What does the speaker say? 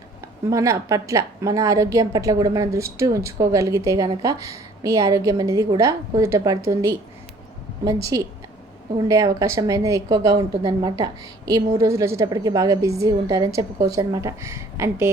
మన పట్ల, మన ఆరోగ్యం పట్ల కూడా మనం దృష్టి ఉంచుకోగలిగితే కనుక మీ ఆరోగ్యం అనేది కూడా కుదుట పడుతుంది. మంచి ఉండే అవకాశం అనేది ఎక్కువగా ఉంటుందన్నమాట. ఈ 3 రోజులు వచ్చేటప్పటికి బాగా బిజీగా ఉంటారని చెప్పుకోవచ్చు అనమాట. అంటే.